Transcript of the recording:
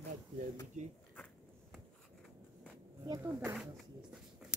Для людей. Я туда. У нас есть.